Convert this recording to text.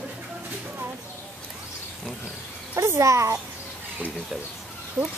What is that? What do you think that is? Poop?